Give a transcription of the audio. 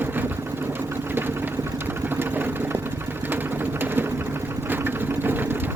(no speech)